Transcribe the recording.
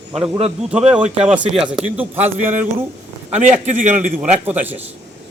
মানে গরুটার দুধ হবে ওই ক্যাপাসিটি আছে। কিন্তু ফার্স্ট বিয়ানের গরু আমি 1 কেজি গ্যারান্টি দিব না, এক কথায় শেষ।